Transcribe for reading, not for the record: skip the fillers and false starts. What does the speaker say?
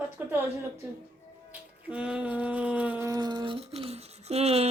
কাজ করতে অলস লাগছে।